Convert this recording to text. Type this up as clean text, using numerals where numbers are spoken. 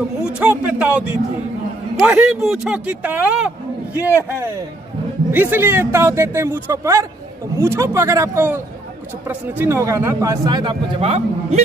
मूछों पे ताव दी थी, वही मूछों की ताव ये है। इसलिए ताव देते हैं मूछों पर। तो मूछों पर अगर आपको कुछ प्रश्न चिन्ह होगा ना तो आज शायद आपको जवाब मिल।